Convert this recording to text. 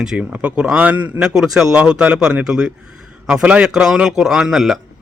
ചെയ്യും. അപ്പോൾ ഖുർആനെ കുറിച്ച് അള്ളാഹു താല പറഞ്ഞിട്ടുള്ളത് അഫലാ യഖ്റഊനൽ ഖുർആൻ എന്നല്ല.